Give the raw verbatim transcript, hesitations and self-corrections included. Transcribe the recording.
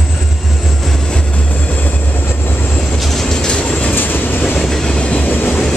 (no speech)